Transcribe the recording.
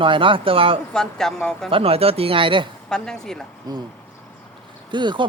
น่อยเนาะแต่ว่า ฝันจำเอากัน ฝันหน่อยแต่ว่าตีง่ายเด้ ฝันจังซี่ล่ะ คือความ